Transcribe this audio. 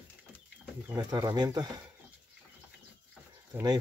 Y con esta herramienta tenéis.